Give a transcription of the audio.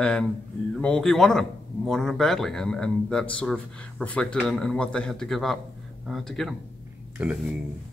And Milwaukee wanted him badly, and that's sort of reflected in what they had to give up to get him. And then